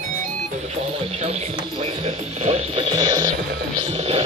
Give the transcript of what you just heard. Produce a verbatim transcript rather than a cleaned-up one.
In the following counties: Lansing, West Virginia.